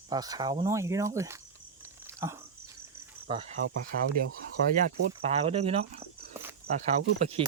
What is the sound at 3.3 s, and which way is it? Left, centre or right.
Speech, centre.